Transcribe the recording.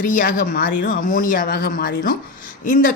3ஆக மாறிடும், அமோனியாவாக மாறிடும். இந்த